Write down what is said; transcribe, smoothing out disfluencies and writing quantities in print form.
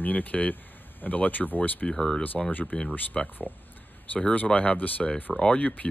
Communicate and to let your voice be heard as long as you're being respectful. So here's what I have to say for all you people.